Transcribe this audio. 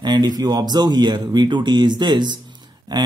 And if you observe here, V2t is this.